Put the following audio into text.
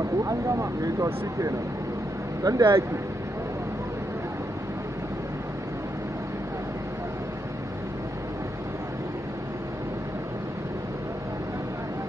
An gama. Eh, to shikenan. Dan da yaki.